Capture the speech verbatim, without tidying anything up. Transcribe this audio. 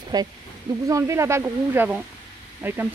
Près. Donc vous enlevez la bague rouge avant, avec un petit